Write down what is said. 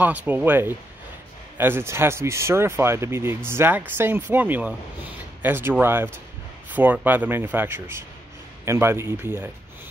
Possible way, as it has to be certified to be the exact same formula as derived by the manufacturers and by the EPA.